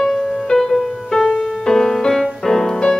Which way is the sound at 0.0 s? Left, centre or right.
Centre.